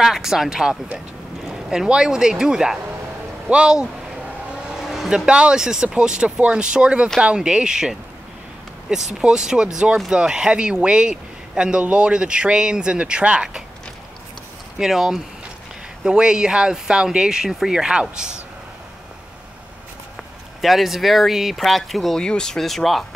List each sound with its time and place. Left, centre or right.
0.0 s speech: centre
14.8 s speech: centre
20.6 s speech: centre